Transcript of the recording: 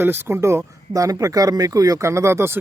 తెలుసుకుంటూ దాని ప్రకారం మీకు ఈ యొక్క అన్నదాత.